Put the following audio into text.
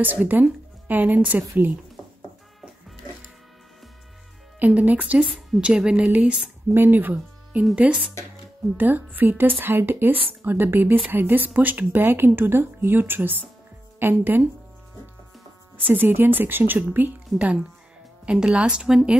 With an anencephaly. And the next is Zavanelli's maneuver. In this, the fetus head is, or the baby's head is pushed back into the uterus, and then cesarean section should be done. And the last one is